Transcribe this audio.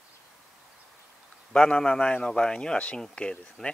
バナナ苗の場合には神経ですね。